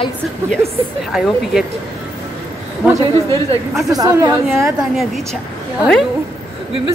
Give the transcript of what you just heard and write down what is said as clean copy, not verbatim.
Yes, I hope you get. Oh, there is, I can see After so long, yeah, Tanya Dicha. Yeah, I know. We missed.